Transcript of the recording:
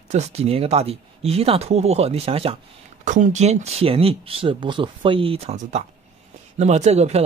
这是几年一个大底，一旦突破后，你想想，空间潜力是不是非常之大？那么这个票。